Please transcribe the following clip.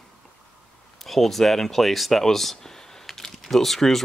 Holds that in place. Those screws.